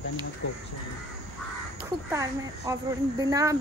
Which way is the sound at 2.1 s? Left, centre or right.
Centre.